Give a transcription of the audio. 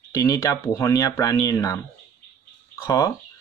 তিনিটা পোহনীয়া প্ৰাণীৰ নাম। খ।